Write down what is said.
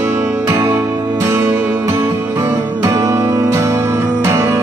(no speech)